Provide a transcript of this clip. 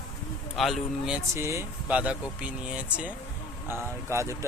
আলু নিয়েছে, বাঁধাকপি নিয়েছে, আর গাজরটা।